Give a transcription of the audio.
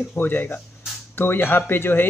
हो जाएगा। तो यहाँ पे जो है।